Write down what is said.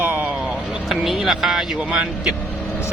รถคันนี้ราคาอยู่ประมาณ